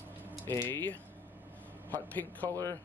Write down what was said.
A hot pink color.